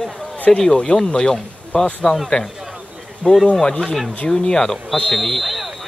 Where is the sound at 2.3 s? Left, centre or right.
Left.